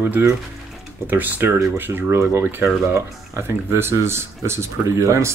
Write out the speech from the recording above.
Would do, but they're sturdy, which is really what we care about. I think this is pretty good.